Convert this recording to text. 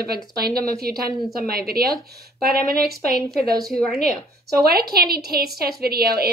I've explained them a few times in some of my videos, but I'm going to explain for those who are new. So what a candy taste test video